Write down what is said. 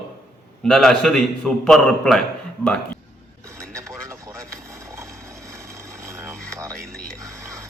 എന്തായാലും Aswathy super reply. ബാക്കി നിന്നെ പോലുള്ള കുറെ പറയുന്നില്ലേ.